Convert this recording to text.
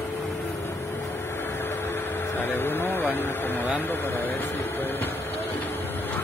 Sale uno, van acomodando para ver si pueden.